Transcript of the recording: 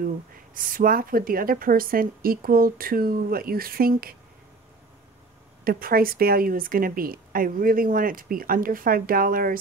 Swap with the other person equal to what you think the price value is going to be. I really want it to be under $5.